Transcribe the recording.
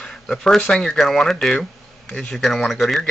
The first thing you're going to want to do is you're going to want to go to your